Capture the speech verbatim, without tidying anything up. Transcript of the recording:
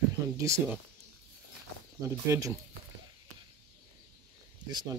And this now, now the bedroom. This now.